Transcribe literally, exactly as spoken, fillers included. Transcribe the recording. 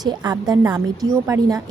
আবদার না মিটিয়েও পারি না।